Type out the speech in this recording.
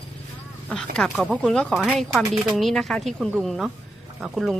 กราบขอบพระคุณก็ขอให้ความดีตรงนี้นะคะ ที่คุณลุงเนาะ คุณลุง